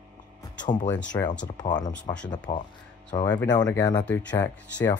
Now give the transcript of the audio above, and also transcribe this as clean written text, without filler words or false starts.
tumbling straight onto the pot and I'm smashing the pot. So every now and again I do check, see how